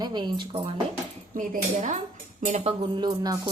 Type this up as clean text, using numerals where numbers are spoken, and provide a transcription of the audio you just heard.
వేయించుకోవాలి. మీ దగ్గర మినపగుండ్లు ఉన్నా.